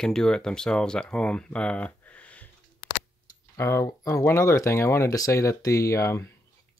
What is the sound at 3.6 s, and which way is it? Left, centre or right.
Speech, left.